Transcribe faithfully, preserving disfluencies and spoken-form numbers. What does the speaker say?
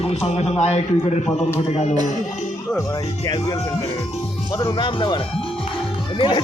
এবং সঙ্গে সঙ্গে আরেকটি উইকেটের পতন ঘটে গেল। ক্যাজুয়াল খেলতে কত নাম না।